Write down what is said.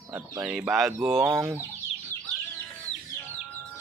At panibagong.